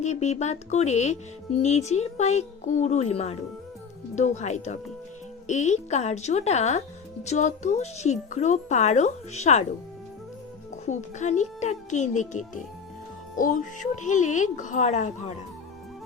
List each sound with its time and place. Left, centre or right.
0.0 s speech: left
10.8 s speech: left